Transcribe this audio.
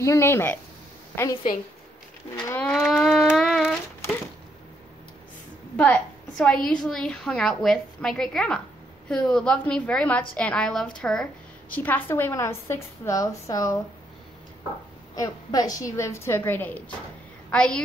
You name it. Anything. But, so I usually hung out with my great grandma, who loved me very much, and I loved her. She passed away when I was 6, though, but she lived to a great age. I